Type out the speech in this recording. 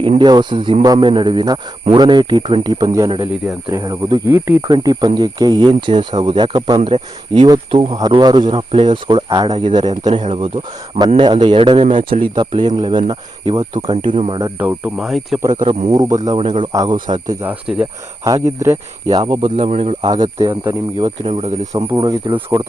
India versus Zimbabwe ನಡುವಿನ ಮೂರನೇ T20 ಪಂದ್ಯ ನಡೆಯಲಿದೆ ಅಂತಲೇ ಹೇಳ್ಬೋದು. ಈ T20 ಪಂದ್ಯಕ್ಕೆ ಏನು ಚೇಂಜಸ್ ಆಗ್ಬೋದು? ಯಾಕಪ್ಪ ಅಂದರೆ ಇವತ್ತು ಹಲವಾರು ಜನ ಪ್ಲೇಯರ್ಸ್ಗಳು ಆ್ಯಡ್ ಆಗಿದ್ದಾರೆ ಅಂತಲೇ ಹೇಳ್ಬೋದು. ಮೊನ್ನೆ ಅಂದರೆ ಎರಡನೇ ಮ್ಯಾಚಲ್ಲಿ ಇದ್ದ ಪ್ಲೇಯಿಂಗ್ 11ನ ಇವತ್ತು ಕಂಟಿನ್ಯೂ ಮಾಡೋದು ಡೌಟು. ಮಾಹಿತಿಯ ಪ್ರಕಾರ ಮೂರು ಬದಲಾವಣೆಗಳು ಆಗೋ ಸಾಧ್ಯತೆ ಜಾಸ್ತಿ ಇದೆ. ಹಾಗಿದ್ದರೆ ಯಾವ ಬದಲಾವಣೆಗಳು ಆಗತ್ತೆ ಅಂತ ನಿಮ್ಗೆ ಇವತ್ತಿನ ವಿಡಿಯೋದಲ್ಲಿ ಸಂಪೂರ್ಣವಾಗಿ ತಿಳಿಸ್ಕೊಡ್ತಾ.